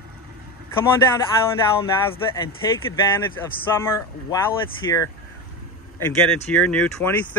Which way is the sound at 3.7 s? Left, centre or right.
Centre.